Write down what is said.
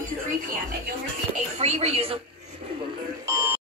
To 3 p.m. and you'll receive a free reusable.